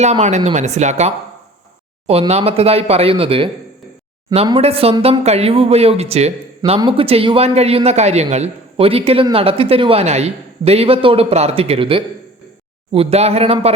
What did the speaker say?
എന്തെല്ലാമാണെന്ന് മനസ്സിലാക്കാം. ഒന്നാമത്തതായി പറയുന്നത്, നമ്മുടെ സ്വന്തം കഴിവുപയോഗിച്ച് നമുക്ക് ചെയ്യുവാൻ കഴിയുന്ന കാര്യങ്ങൾ ഒരിക്കലും നടത്തിത്തരുവാനായി ദൈവത്തോട് പ്രാർത്ഥിക്കരുത്. ഉദാഹരണം.